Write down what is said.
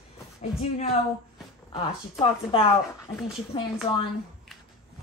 I do know she talked about, I think she plans on